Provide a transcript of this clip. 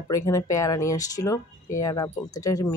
তারপর এখানে পেয়ারা নিয়ে আসছিল, পেয়ারা বলতে এটা।